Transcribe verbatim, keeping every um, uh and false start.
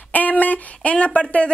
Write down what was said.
M. En la parte de